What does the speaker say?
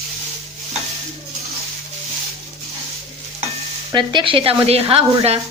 प्रत्येक शेतामध्ये हा हुरडा.